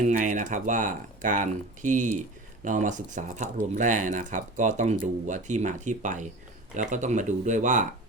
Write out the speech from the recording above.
ยังไงนะครับว่าการที่เรามาศึกษาพระรวมแร่นะครับ ก็ต้องดูว่าที่มาที่ไป แล้วก็ต้องมาดูด้วยว่า